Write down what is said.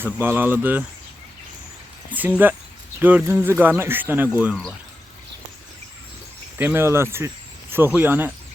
Balalıdır. İçində dördüncü qarna 3 dənə qoyun var. Demək olar ki, çoxu yəni.